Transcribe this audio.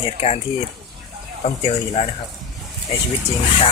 เหตุการณ์ที่ ต้องเจออยู่แล้วนะครับ ในชีวิตจริงตาม